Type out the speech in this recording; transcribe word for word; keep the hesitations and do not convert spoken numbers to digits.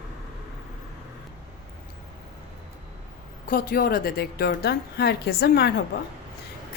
Kotyora Dedektör'den herkese merhaba.